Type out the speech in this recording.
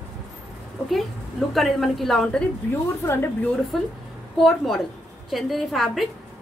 Okay, look అనేది మనకి ఇలా ఉంటుంది. బ్యూటిఫుల్ అంటే beautiful coat model, Chanderi fabric.